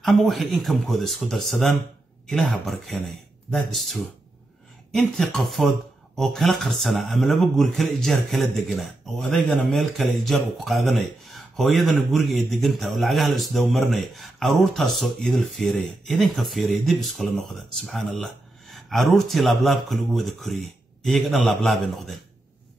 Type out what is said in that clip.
Ama waxay incomekooda isku darsadaan, Ilaaha barkeenaya. That is true. Intii qofood oo kala qarsanaa ama laba guri kala ijaar kala deganaa, oo adaygana meel kale ijaar uu ku qaadanayo, hooyadana guriga ay degantahay, oo lacagaha la isdawmarinaya, carruurtaasoo idil fiiraya, idinka fiiraya, dib iskula noqda. Subxaan Allah, carruurtii laablaabka lagu wada koriyey iyaga dhan laablaabay noqdeen.